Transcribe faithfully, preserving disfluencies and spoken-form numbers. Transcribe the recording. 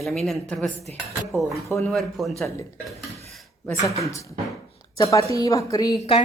मी नंतर बसते. फोन फोनवर फोन चालले. बसा तुमचं. चपाती, भाकरी काय?